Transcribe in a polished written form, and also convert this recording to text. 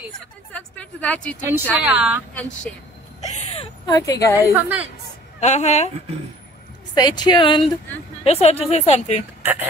And subscribe to that YouTube And channel. Share. And share. Okay, guys. And comment. Stay tuned. You just want to say something?